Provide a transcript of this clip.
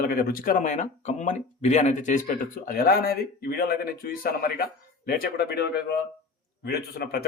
రుచికరమైన కమ్మని బిర్యానీ అయితే చేసి పెట్టచ్చు. అది ఎలా అనేది ఈ వీడియోలో అయితే నేను చూపిస్తాను. మరిగా లేట్ చేయకుండా వీడియో చూసిన ప్రతి